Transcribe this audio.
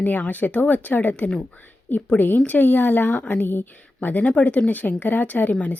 అనే ఆశతో వచ్చాడతను. ఇప్పుడేం చెయ్యాలా అని మదనపడుతున్న శంకరాచారి మనసు.